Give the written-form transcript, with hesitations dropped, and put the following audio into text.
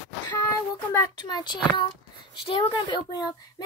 Hi, welcome back to my channel. Today we're going to be opening up